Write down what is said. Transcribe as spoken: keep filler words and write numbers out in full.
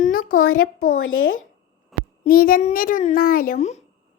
കുന്നുകോരപോലെ നിരന്നിരുന്നാലും.